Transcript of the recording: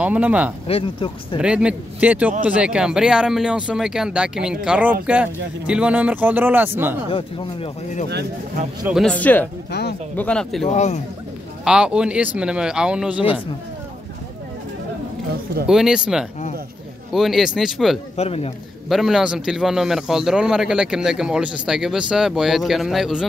Nomi nima? Redmi 9 T. Redmi T9 ekan. 1,5 million so'm ekan. Dokument коробка. Telefon nomer qoldira olasizmi? Yo'q, telefon nomeri yo'q, yo'q. Bunisichi? Bu qanaqa telefon? A10s mi nima? A10 o'zimi? Smi? 10S mi? 10S nechi pul? 1 million. 1 million so'm. Telefon nomeri qoldira olmar ekanlar. Kimda kim olish istagi bo'lsa, boya aytganimdek uzun.